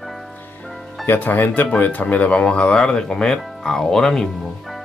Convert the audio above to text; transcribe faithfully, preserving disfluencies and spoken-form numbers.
Y a esta gente pues también les vamos a dar de comer ahora mismo.